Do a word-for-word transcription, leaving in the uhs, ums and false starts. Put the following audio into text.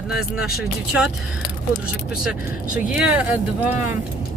Одна з наших дівчат, подружок, пише, що є два.